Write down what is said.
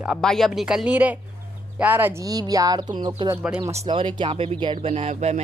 अब भाई अब निकल नहीं रहे यार, अजीब यार तुम लोग के साथ बड़े मसला। और एक यहाँ पे भी गेट बनाया हुआ है।